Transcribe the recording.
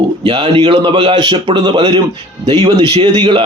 ജ്ഞാനികളെന്ന് അവകാശപ്പെടുന്ന പലരും ദൈവനിഷേധികളാണ്.